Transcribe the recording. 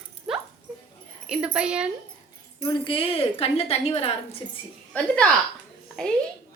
இந்த பையன். இவனுக்கு கண்ணில் தண்ணி வர ஆரம்பிச்சிருச்சு. வந்துட்டா. ஐ.